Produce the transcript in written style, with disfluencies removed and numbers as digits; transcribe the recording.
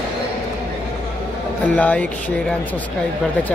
Like, share and subscribe कर दे।